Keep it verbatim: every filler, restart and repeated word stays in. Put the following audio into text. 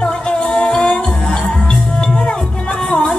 ตัวเอง เมื่อไหร่จะมาขอ